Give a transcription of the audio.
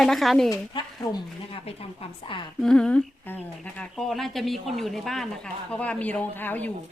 นะคะนี่ พระพรหมนะคะ ไปทำความสะอาด อือหือ เออนะคะ ก็น่าจะมีคนอยู่ในบ้านนะคะ เพราะว่ามีรองเท้าอยู่